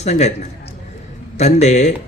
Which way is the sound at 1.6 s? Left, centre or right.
Left.